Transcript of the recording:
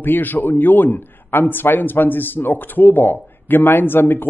Europäische Union am 22. Oktober gemeinsam mit